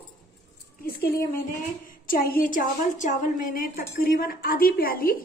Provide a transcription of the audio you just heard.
इसके लिए मैंने चाहिए चावल। चावल मैंने तकरीबन आधी प्याली।